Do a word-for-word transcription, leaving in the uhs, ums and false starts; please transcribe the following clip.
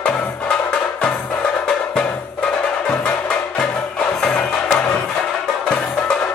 (no speech)